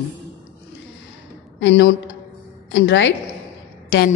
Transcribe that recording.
And note and write 10.